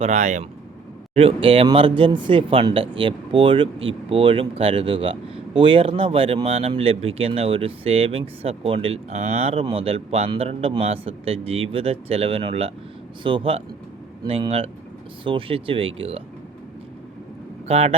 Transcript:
അഭിപ്രായം. ഒരു emergency fund എപ്പോഴും ഇപ്പോഴും കരുതുക. ഉയർന്ന വരുമാനം ലഭിക്കുന്ന ഒരു സേവിങ്സ് അക്കൗണ്ടിൽ 6 മുതൽ 12 മാസത്തെ ജീവിത ചെലവിനുള്ള തുക നിങ്ങൾ സൂക്ഷിച്ചു വയ്ക്കുക.